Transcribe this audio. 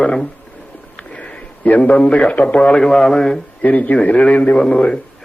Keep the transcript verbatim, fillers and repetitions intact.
എന്തെന്ത് കഷ്ടപ്പാടുകളാണ് എനിക്ക് നേരിടേണ്ടി വന്നത്.